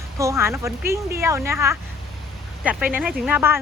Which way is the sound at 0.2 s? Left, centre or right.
Centre.